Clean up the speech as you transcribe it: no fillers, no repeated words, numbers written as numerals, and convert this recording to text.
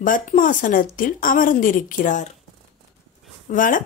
பத்மாசனத்தில் அமர்ந்திருக்கிறார். வல.